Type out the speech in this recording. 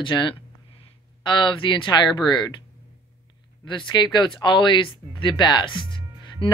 Of the entire brood. The scapegoat's always the best.